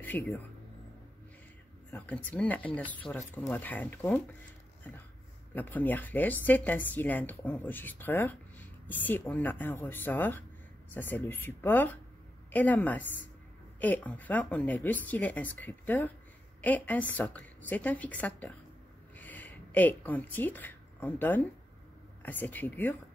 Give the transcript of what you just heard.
Figure. Alors كنتمنى ان الصورة تكون واضحة عندكم. Alors, la première flèche, c'est un cylindre enregistreur. Ici, on a un ressort, ça c'est le support et la masse. Et enfin, on a le stylet inscripteur et un socle, c'est un fixateur. Et comme titre, on donne à cette figure.